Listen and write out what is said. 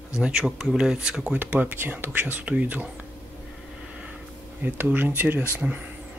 Значок появляется с какой-то папки. Только сейчас вот увидел. Это уже интересно.